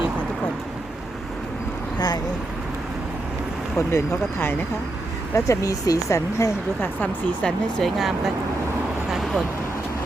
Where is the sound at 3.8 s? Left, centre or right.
Left.